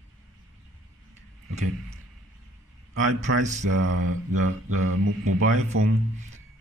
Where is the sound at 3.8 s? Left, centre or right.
Right.